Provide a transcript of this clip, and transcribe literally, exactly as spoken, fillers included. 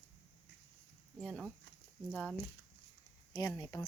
Ayan oh. Ang dami. Ayan, may pang